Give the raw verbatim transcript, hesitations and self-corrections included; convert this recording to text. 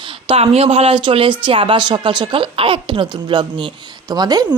তো আমিও ভালো আছি, চলে এসেছি আবার সকাল সকাল আর একটা নতুন ব্লগ নিয়ে তোমাদের।